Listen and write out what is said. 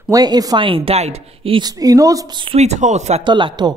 When Ifeanyi died, e no sweet us at all at all.